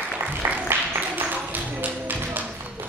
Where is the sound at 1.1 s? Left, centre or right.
Right.